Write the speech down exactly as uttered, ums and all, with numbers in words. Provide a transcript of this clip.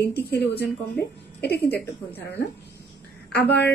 টি খেলে ওজন কমবে, এটা কিন্তু একটা ভুল ধারণা। আবার।